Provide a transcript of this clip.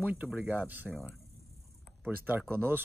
Muito obrigado, Senhor, por estar conosco.